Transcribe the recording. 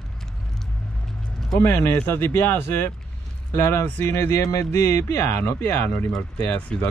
Com'è, Nessa, ti piace l'arancine di MD? Piano, piano, li mortessi da.